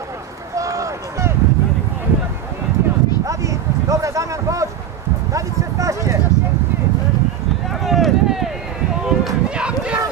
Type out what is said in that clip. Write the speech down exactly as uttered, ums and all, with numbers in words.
Dawid, dobra, Damian, chodź! Dawid szesnaście!